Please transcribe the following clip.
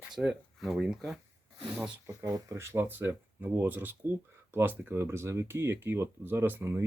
Це новинка. У нас така от прийшла, це нового зразку пластикові бризговики, які от зараз на новій.